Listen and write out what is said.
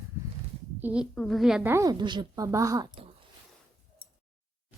І виглядає дуже по-багатому.